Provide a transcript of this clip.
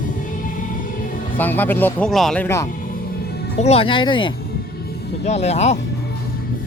สั่งมาเป็นรถหกล้อเลยพี่น้อง หกล้อใหญ่ด้วยนี่ สุดยอดเลยเอา